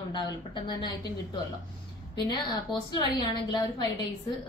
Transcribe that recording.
ഉണ്ടാവില്ല, പെട്ടെന്ന് തന്നെ ഐറ്റം കിട്ടുമല്ലോ. പിന്നെ പോസ്റ്റൽ വഴിയാണെങ്കിൽ ഒരു 5 ഡേയ്സ്.